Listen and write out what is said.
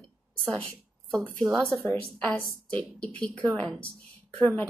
Such philosophers as the Epicureans, Parmenides.